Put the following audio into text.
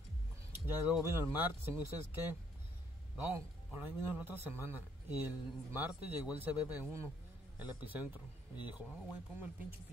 Ya luego vino el martes y me dice, ¿es qué? No, por ahí vino la otra semana. Y el martes llegó el CBB1, el epicentro. Y dijo, no, güey, ponme el pinche.